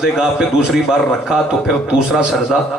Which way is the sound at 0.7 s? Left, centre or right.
Centre.